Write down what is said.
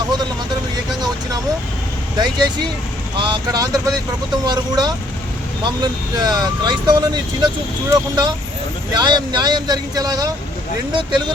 సహోదరులమందరం ఏకంగా వచ్చినాము. దయచేసి అక్కడ ఆంధ్రప్రదేశ్ ప్రభుత్వం వారు కూడా మమ్మల్ని క్రైస్తవులని చిన్న చూపు చూడకుండా న్యాయం జరిగించేలాగా రెండు తెలుగు.